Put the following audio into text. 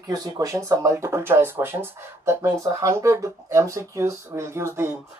QC questions, some multiple choice questions. That means 100 MCQs will give the